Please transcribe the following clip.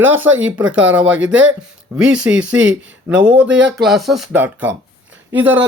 ವಿಳಾಸ ಈ ಪ್ರಕಾರವಾಗಿದೆ: vccnavodayaclasses.com. ಇದರ.